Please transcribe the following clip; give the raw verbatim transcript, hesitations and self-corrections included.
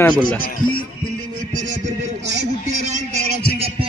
ବୋଲିଲା। Fielding ହୋଇପାରିବା ପୂର୍ବରୁ ଆଉ ଗୋଟିଏ ରନ୍ ଦଳ ସଂଖ୍ୟା।